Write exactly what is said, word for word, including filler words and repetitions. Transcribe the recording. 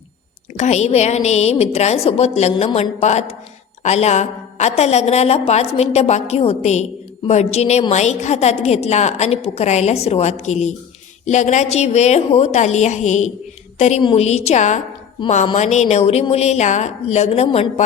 काही वेळाने मित्रांसोबत लग्न मंडपात आला. आता लग्नाला पाच मिनिटं बाकी होते. भटजीने माईक हातात घेतला आणि पुकारायला सुरुवात केली, लग्नाची वेळ होत आली आहे. तरी मुलीच्या मामाने नवरी मुलीला लग्न मंडपात.